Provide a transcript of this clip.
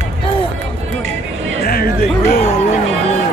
Damn, you did good. I love my boy.